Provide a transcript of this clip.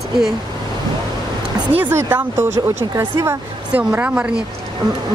И снизу и там тоже очень красиво, все мраморни.